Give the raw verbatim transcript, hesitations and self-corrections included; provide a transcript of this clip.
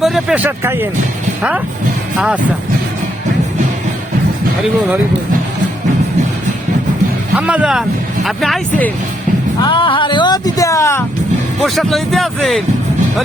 করে প্রসাদ খাইয়েন। হ্যাঁ, আচ্ছা, হরি বল, হরি বল। আম্মা যান, আপনি আইছেন? আহারে, ও দিদা, প্রসাদ লইতে আছেন।